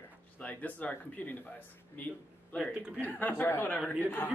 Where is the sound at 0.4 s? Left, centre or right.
Left.